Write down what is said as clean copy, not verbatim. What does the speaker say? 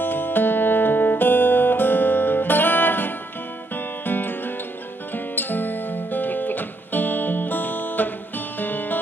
(no speech)